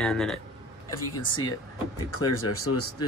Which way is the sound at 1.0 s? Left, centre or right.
Left.